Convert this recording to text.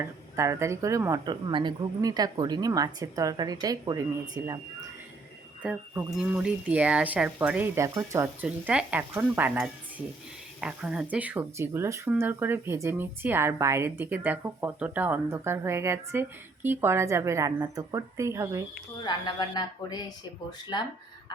তাড়াতাড়ি করে মটর মানে ঘুগনিটা করিনি, মাছের তরকারিটাই করে নিয়েছিলাম। তো ঘুগনি মুড়ি দিয়ে আসার পরে এই দেখো চচ্চড়িটা এখন বানাচ্ছি। এখন হচ্ছে সবজিগুলো সুন্দর করে ভেজে নিচ্ছি। আর বাইরের দিকে দেখো কতটা অন্ধকার হয়ে গেছে, কি করা যাবে, রান্না তো করতেই হবে। তো রান্না বান্না করে এসে বসলাম।